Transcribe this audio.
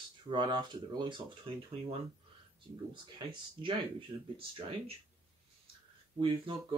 Right after the release of 2021 Singles Case J, which is a bit strange. We've not got.